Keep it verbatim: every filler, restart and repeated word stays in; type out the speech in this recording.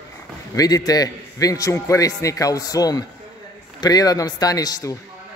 Vidite Wing Chun korisnika u svom prirodnom staništu.